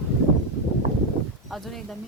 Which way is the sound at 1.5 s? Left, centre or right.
Centre.